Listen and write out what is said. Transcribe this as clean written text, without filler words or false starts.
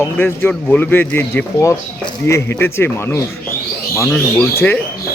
কংগ্রেস জোট বলবে যে যে পথ দিয়ে হেঁটেছে মানুষ, মানুষ বলছে।